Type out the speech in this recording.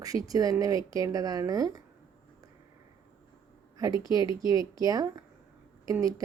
സൂക്ഷിച്ച് തന്നെ വെക്കേണ്ടതാണ്. അടുക്കി അടുക്കി വെക്കുക. എന്നിട്ട്.